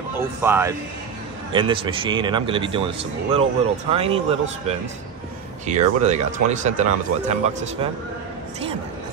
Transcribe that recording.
05 in this machine, and I'm going to be doing some little, tiny little spins here. What do they got? 20 cent denominator, what, 10 bucks a spin? Damn it.